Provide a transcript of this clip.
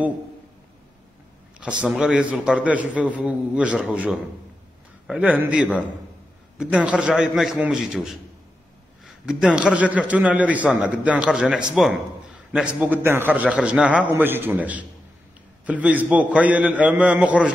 خاصهم غير يهزوا القرداش ويجرحوا وجوههم. علاه نديبها؟ قداه نخرج عيطنا لكم وما جيتوش، قداه نخرج لحتونا على ريساننا، قداه نخرج نحسبوهم، نحسبوا قداه نخرج خرجناها وما جيتوناش. في الفيسبوك هيا للامام اخرج.